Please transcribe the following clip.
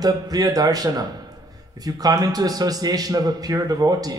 Priya Darshanam. If you come into association of a pure devotee,